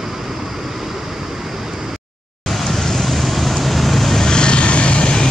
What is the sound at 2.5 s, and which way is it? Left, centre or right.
Vehicle, centre.